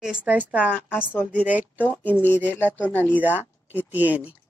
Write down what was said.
Esta está a sol directo y mire la tonalidad que tiene.